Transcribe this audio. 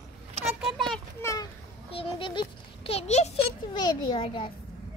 Arkadaşlar, şimdi biz kediye süt veriyoruz.